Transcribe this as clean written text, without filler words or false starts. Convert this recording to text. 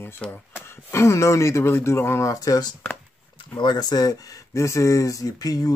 So no need to really do the on-off test. But like I said, this is your PU